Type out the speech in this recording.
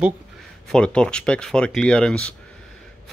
Book for a torque specs, for a clearance.